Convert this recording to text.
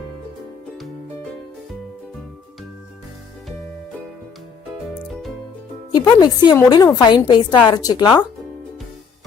இப்போ மிக்சியை மூடி நம்ம ஃபைன் பேஸ்ட்டாக அரைச்சிக்கலாம்.